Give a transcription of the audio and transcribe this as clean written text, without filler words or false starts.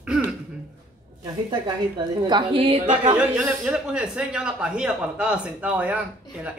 Cajita, cajita, dime. Cajita, No, que yo le puse seña a una pajilla cuando estaba sentado allá. En la,